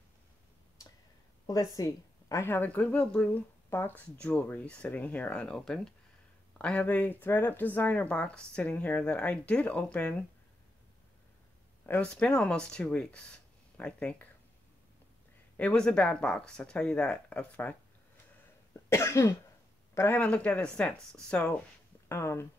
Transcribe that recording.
Well, let's see. I have a Goodwill Blue box jewelry sitting here unopened. I have a ThredUp designer box sitting here that I did open. It's been almost 2 weeks, I think. It was a bad box, I'll tell you that up front. But I haven't looked at it since. So,